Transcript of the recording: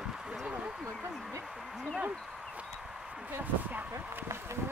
C'est drôle.